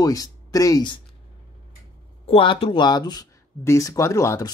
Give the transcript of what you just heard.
2, 3, 4 lados desse quadrilátero.